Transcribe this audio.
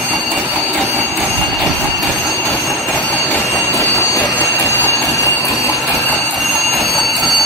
(no speech)